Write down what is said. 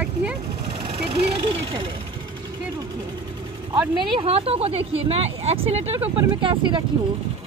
रखिए, फिर धीरे धीरे चले, फिर रुकिए। और मेरे हाथों को देखिए, मैं एक्सीलेटर के ऊपर में कैसे रखी हूँ।